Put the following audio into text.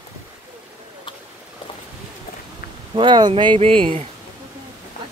Well, maybe.